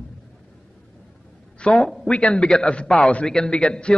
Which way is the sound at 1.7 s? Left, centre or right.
Centre.